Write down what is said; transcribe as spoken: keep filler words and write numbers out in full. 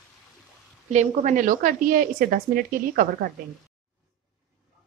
Flame को मैंने लो कर दिया है, इसे दस मिनट के लिए कवर कर देंगे।